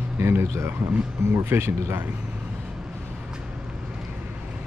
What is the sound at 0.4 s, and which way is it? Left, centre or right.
Speech, right.